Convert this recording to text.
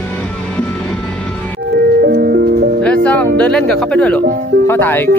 แล้วซ่องเดินเล่นกับเขาไปด้วยเหรอพ่อถ่าย